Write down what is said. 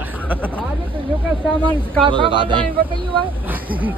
आज तो जो का सामान, का सामान लाई बताइए भाई।